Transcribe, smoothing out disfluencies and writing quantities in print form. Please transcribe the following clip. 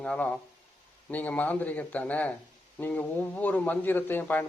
நீங்கள் மாந்திரிகத்தானே, நீங்கள் ஒவ்வொரு மந்திரத்தையும்.